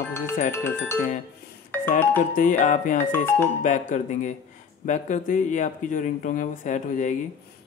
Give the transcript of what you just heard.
आप उसे सेट कर सकते हैं। सेट करते ही आप यहाँ से इसको बैक कर देंगे। बैक करते ही ये आपकी जो रिंगटोन है वो सेट हो जाएगी।